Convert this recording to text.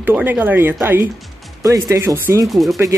Né, galerinha? Tá aí. PlayStation 5, eu peguei.